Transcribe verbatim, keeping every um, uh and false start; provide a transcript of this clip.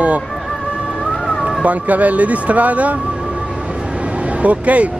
Bancarelle di strada. Ok.